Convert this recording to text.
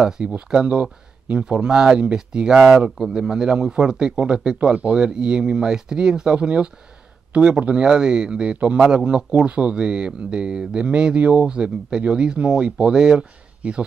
Y buscando informar, investigar de manera muy fuerte con respecto al poder. Y en mi maestría en Estados Unidos tuve oportunidad de tomar algunos cursos de medios, de periodismo y poder y